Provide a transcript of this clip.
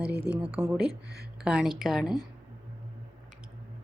രീതി നിങ്ങൾക്കും കൂടി കാണിക്കാണ്.